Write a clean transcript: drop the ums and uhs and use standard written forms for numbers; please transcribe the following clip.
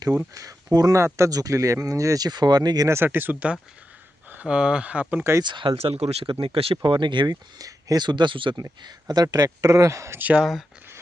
ठेवून पूर्ण आत्ताच झुकलेली आहे. म्हणजे याची फवारणी घेण्यासाठी सुद्धा आपण काहीच हालचाल करू शकत नाही. कशी फवारणी घ्यावी हे सुद्धा सुचत नाही. आता ट्रॅक्टरच्या.